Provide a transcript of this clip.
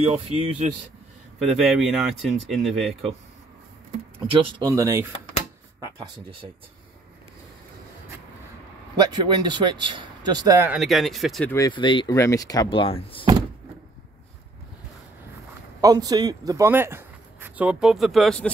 Your fuses for the varying items in the vehicle, just underneath that passenger seat. Electric window switch just there, and again it's fitted with the Remis cab lines. Onto the bonnet. So above the Burstner